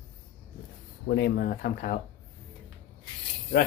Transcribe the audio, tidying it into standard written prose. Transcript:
Quý anh em tham khảo. Rồi.